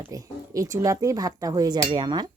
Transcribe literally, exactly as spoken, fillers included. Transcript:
এই চুলাতেই ভাতটা হয়ে যাবে আমার।